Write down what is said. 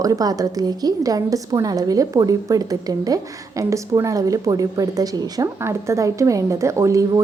ഒരു പാത്രത്തിലേക്ക് 2 സ്പൂൺ അളവിൽ പൊടിയുപ്പ് എടുത്തിട്ടുണ്ട്. 2 സ്പൂൺ അളവിൽ പൊടിയുപ്പ് എടുത്ത ശേഷം അടുത്തതായിട്ട് വേണ്ടത് ഒലീവ്.